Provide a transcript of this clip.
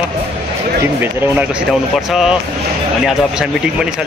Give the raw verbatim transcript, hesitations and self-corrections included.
Tim भेजेर उनीहरूको सिधाउनु पर्छ। अनि आज अफिसमा मिटिङ पनि छ।